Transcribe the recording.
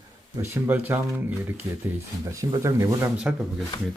신발장 이렇게 되어 있습니다. 신발장 내부를 한번 살펴보겠습니다.